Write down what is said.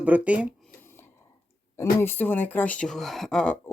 Доброти. Ну і всього найкращого. А